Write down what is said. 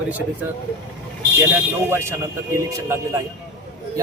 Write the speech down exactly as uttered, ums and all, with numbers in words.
परिषदेचं गेल्या नऊ वर्षानंतर इलेक्शन लागलेलं आहे. या.